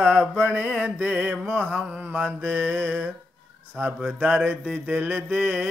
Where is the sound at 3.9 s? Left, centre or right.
Centre.